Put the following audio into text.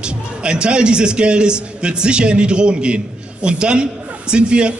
Ein Teil dieses Geldes wird sicher in die Drohnen gehen. Und dann sind wir